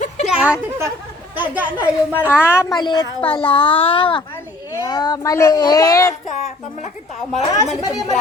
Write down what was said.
Tada na yung malaki. Ah, maliit pala. Maliit. Ah, maliit. Sa malaki tao, malaki man itong.